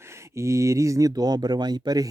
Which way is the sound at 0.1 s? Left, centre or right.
Right.